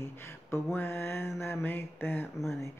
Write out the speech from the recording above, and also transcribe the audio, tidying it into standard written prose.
But when I make that money.